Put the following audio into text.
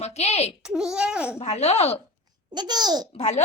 আমাকে ভালো দিদি ভালো।